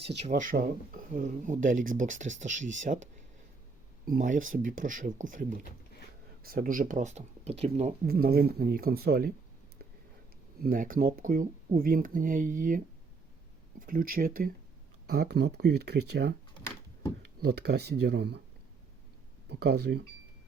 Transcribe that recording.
Чи ваша модель Xbox 360 має в собі прошивку FreeBoot. Все дуже просто. Потрібно на вимкненій консолі не кнопкою увімкнення її включити, а кнопкою відкриття лотка CD-ROM. Показую.